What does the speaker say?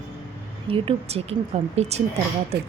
YouTube checking పంపించిన తర్వాత.